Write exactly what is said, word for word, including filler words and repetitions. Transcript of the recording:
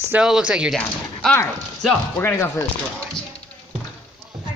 So it looks like you're down there. All right, so we're gonna go for this garage.